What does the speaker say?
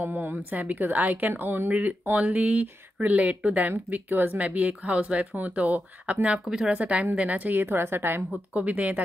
Moms हैं, because I can only relate to them, because मैं भी एक हाउस वाइफ हूँ। तो अपने आप को भी थोड़ा सा टाइम देना चाहिए, थोड़ा सा टाइम खुद को भी दें।